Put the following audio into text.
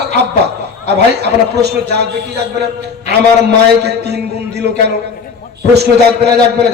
আব্বা। আর ভাই, আপনার প্রশ্ন জাগবে কি জাগবে না? আমার মায়েকে 3 গুণ দিল কেন? প্রশ্ন জাগবে না জাগবে না?